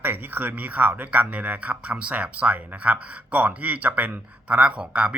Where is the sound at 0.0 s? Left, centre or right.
Right.